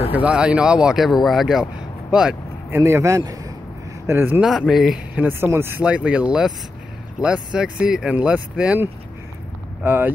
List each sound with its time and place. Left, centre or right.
0.1 s speech: centre
2.7 s a man's voice: right
3.2 s a man's voice: right
4.1 s speech: right
4.4 s speech: centre
5.4 s a man's voice: right
5.8 s speech: centre
9.8 s speech: right